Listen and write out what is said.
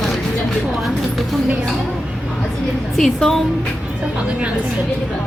คนซื้อคนเดียว สีส้มเจ้าของงานใช่ไหม